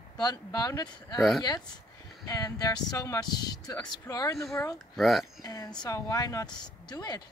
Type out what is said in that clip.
bounded yet, and there's so much to explore in the world. Right. And so why not do it?